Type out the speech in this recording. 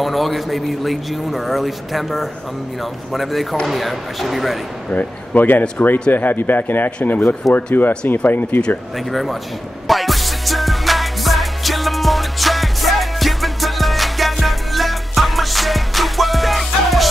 In August, maybe late June or early September. You know, whenever they call me, I should be ready. Right. Well, again, it's great to have you back in action, and we look forward to seeing you fighting in the future. Thank you very much. Push it to the max, kill 'em on the tracks, giving till I ain't got nothing left. I'ma shake the world.